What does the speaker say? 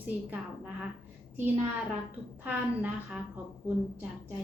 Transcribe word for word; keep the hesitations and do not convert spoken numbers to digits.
เก่านะคะ ที่น่ารักทุกท่านนะคะ ขอบคุณจากใจ